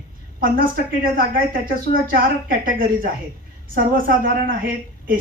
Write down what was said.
50% ज्या जागा आहेत त्याच्यातसुद्धा चार कॅटेगरीज आहेत. सर्वसाधारण आहेत.